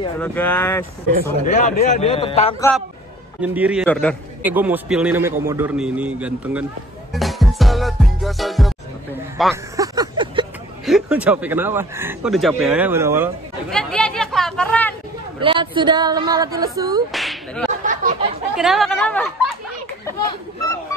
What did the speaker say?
Halo guys. Dia tertangkap. Nyendiri ya. Dor. Gue mau spill nih namanya Komodor nih, ini ganteng kan. Bang. Capek kenapa? Kok udah capek aja pada awal? Lihat dia kelaparan. Lihat sudah lemah letih lesu. Kenapa?